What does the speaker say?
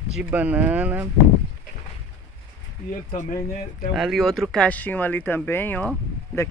De banana. E ele também, né? Ali outro cachinho ali também, ó.